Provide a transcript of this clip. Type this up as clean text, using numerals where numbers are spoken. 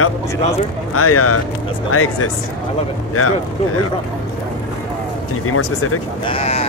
Yep. Is it browser? I exist. I love it. Yeah. Good. Cool. Where are you from? Can you be more specific?